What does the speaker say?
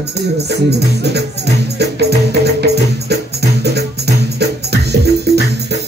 ايوا السي.